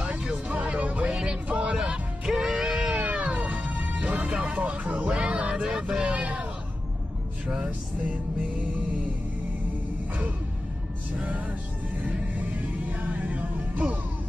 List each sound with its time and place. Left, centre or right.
0.0 s music: right
1.1 s music: right
3.0 s music: right
4.3 s music: right
4.6 s music: right
7.4 s music: right
11.1 s music: right
12.9 s music: right